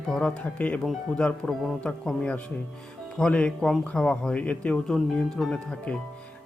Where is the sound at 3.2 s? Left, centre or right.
Centre.